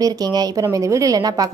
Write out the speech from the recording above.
இருக்கீங்க? இப்போ நம்ம இந்த வீடியோவில் என்ன பார்க்க